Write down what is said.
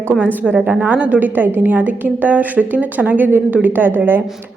ಮನಸ್ಸು ಬರಲ್ಲ. ನಾನು ದುಡಿತಾ ಇದ್ದೀನಿ, ಅದಕ್ಕಿಂತ ಶ್ರುತಿನೂ ಚೆನ್ನಾಗಿ ದುಡಿತಾ ಇದ್ದಾಳೆ.